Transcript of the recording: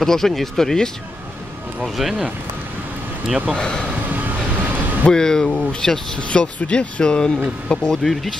Продолжение истории есть? Продолжение? Нету. Вы сейчас все в суде, все по поводу юридического.